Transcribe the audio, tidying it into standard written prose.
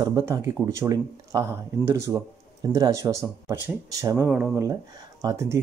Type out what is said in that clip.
സർബത്താക്കി കുടിച്ചോളിൻ. ആഹാ, എന്തൊരു സുഖം, എന്തൊരാശ്വാസം. പക്ഷേ ക്ഷമ വേണമെന്നുള്ള ആത്യന്തിക.